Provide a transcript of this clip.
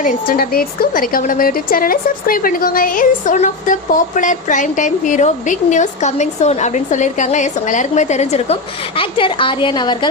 Instant அப்டேட்ஸ்க்கு மறக்காம நம்ம YouTube சேனலை சப்ஸ்கிரைப் பண்ணிக்கோங்க. Is one of the popular prime time hero, big news coming soon அப்படின்னு சொல்லியிருக்காங்க. எஸ், உங்க எல்லாருக்குமே தெரிஞ்சிருக்கும், ஆக்டர் ஆர்யன் அவர்கள்.